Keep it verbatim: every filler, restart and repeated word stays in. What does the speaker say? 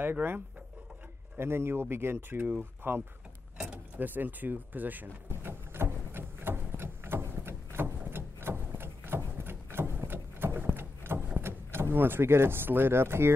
Diagram, and then you will begin to pump this into position. And once we get it slid up here,